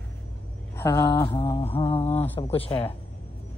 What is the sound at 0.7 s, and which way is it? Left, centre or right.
Speech, centre.